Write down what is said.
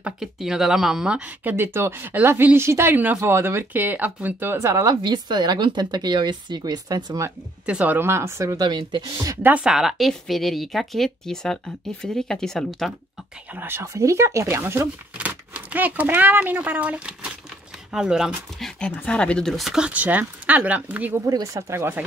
Pacchettino dalla mamma che ha detto la felicità in una foto, perché appunto Sara l'ha vista ed era contenta che io avessi questa, insomma, tesoro, ma assolutamente. Da Sara e Federica che e Federica ti saluta. Ok, allora ciao Federica e apriamocelo. Ecco, brava, meno parole. Allora, ma Sara, vedo dello scotch, eh? Allora, vi dico pure quest'altra cosa.